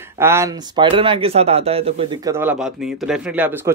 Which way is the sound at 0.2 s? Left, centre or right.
Centre.